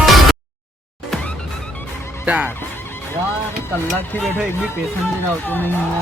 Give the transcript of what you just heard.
Start. યાર, કલાકથી બેઠો, એક બી પેસેન્જર આવતો નહીં.